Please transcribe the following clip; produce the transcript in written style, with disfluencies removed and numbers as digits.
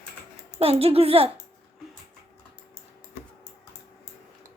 Bence güzel.